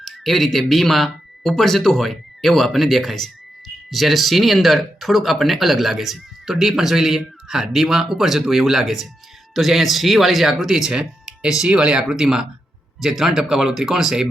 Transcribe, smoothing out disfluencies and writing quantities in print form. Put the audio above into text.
એવી રીતે બીમાં ઉપર જતું હોય એવું આપણને દેખાય છે, જ્યારે સીની અંદર થોડુંક આપણને અલગ લાગે છે. તો ડી પણ જોઈ લઈએ. હા, ડીમાં ઉપર જતું હોય એવું લાગે છે. તો જે અહીંયા સી વાળી જે આકૃતિ છે, એ સી વાળી આકૃતિમાં જે ત્રણ ટપકાવાળું ત્રિકોણ છે એ.